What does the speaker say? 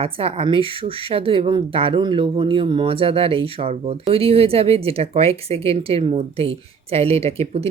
কাঁচা আমের সুস্বাদু এবং দারুণ লোভনীয় মজাদার এই শরবত তৈরি হয়ে যাবে, যেটা কয়েক সেকেন্ডের মধ্যেই। চাইলে এটাকে পুদিনা।